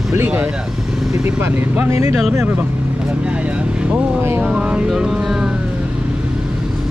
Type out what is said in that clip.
Beli kayak titipan ya. Bang, ini dalamnya apa, Bang? Dalamnya ayam. Oh, ayam dalamnya.